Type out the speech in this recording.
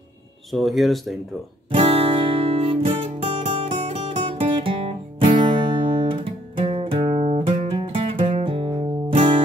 So here is the intro.